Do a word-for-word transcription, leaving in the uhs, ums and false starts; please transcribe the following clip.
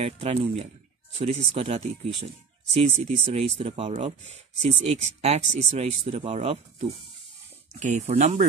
Trinomial. So this is quadratic equation since it is raised to the power of, since x, x is raised to the power of two. Okay, for number